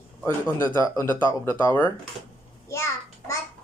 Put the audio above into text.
On the top of the tower? Yeah, but.